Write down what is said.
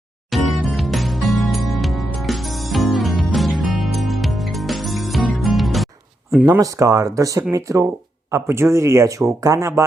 નમસ્કાર દર્શક મિત્રો, આપ જોઈ રહ્યા છો કાનાબાર.